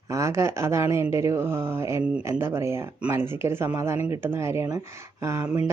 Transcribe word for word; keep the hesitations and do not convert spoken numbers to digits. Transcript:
ആകെ അതാണ് എന്റെ ഒരു എന്താ പറയുക, മനസ്സിക്കൊരു സമാധാനം കിട്ടുന്ന കാര്യമാണ്. മിണ്ടാ.